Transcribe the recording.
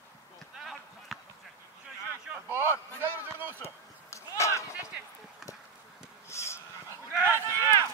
Отбор! Не дай развернуться!